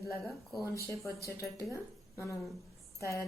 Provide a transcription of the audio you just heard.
ఇలాగా cone shape వచ్చేటట్టుగా మనం తయారు.